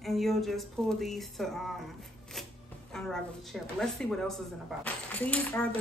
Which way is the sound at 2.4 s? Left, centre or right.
Centre.